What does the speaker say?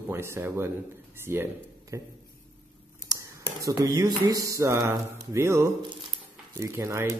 2.7 cm. Okay. So to use this wheel, you can